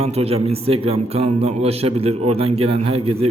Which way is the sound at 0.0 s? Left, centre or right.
Right.